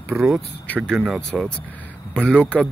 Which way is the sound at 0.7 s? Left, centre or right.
Left.